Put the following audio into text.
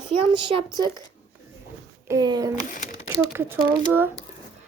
Yanlış yaptık. Çok kötü oldu.